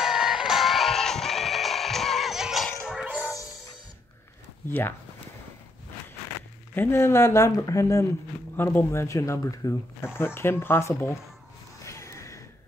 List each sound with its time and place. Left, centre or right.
0.0 s music: centre
4.6 s speech: left
6.7 s speech: left
7.0 s speech: left
8.5 s speech: left
11.8 s a sound: left